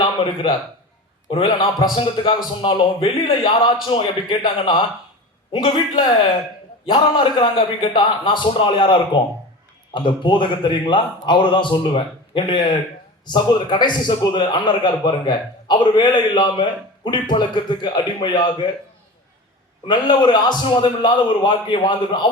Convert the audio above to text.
இல்லாம இருக்கிறார். ஒருவேளை நான் பிரசங்கத்துக்காக சொன்னாலும் வெளியில யாராச்சும் எப்படி கேட்டாங்கன்னா, உங்க வீட்டுல யாரெல்லாம் இருக்கிறாங்க அப்படின்னு கேட்டா நான் சொல்ற ஆள் யாரா இருக்கும்? அந்த போதகர் தெரியுங்களா? அவரு தான் சொல்லுவேன். என்னுடைய சகோதரர், கடைசி சகோதரர் அண்ணன் இருக்காரு பாருங்க, அவர் வேலை இல்லாம குடிப்பழக்கத்துக்கு அடிமையாக நல்ல ஒரு ஆசீர்வாதம் இல்லாத ஒரு வாழ்க்கையை வாழ்ந்து.